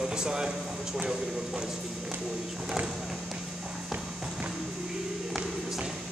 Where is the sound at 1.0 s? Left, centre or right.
Centre.